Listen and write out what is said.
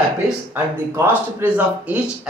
Apples and the cost price of each